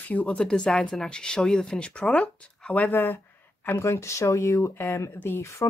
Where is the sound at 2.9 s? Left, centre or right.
Left.